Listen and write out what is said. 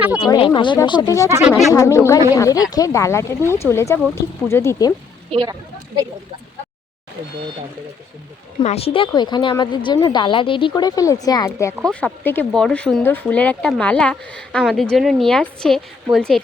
এরপরে মাসিমার সাথে যাচ্ছি, মাসিমার দোকানে ফেলে রেখে ডালাটা নিয়ে চলে যাব ঠিক পুজো দিতে। মাসি দেখো এখানে আমাদের জন্য ডালা রেডি করে ফেলেছে। আর দেখো সব থেকে বড় সুন্দর ফুলের একটা মালা আমাদের জন্য নিয়ে আসছে, বলছে।